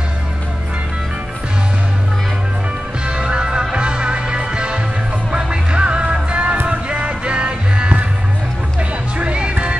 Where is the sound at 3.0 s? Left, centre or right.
Right.